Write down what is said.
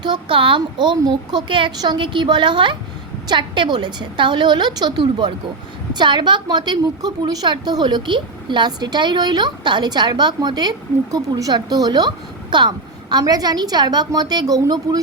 কাম ও মোক্ষকে একসঙ্গে কি বলা হয়? চারটে বলেছে, তাহলে হলো চতুর্বর্গ। চার্বাক মতে মুখ্য পুরুষার্থ হলো কি? লাস্ট এটাই রইল। তাহলে চার্বাক মতে মুখ্য পুরুষার্থ হলো কাম। আমরা জানি চার্বাক মতে গৌণ পুরুষ।